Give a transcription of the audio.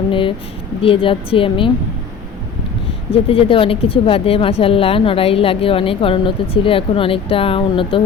দিয়ে যাচ্ছি আমি। যেতে যেতে অনেক কিছু বাদে মাশাআল্লাহ নড়াইল আগে অনেক অনুন্নত ছিল, এখন অনেকটা উন্নত।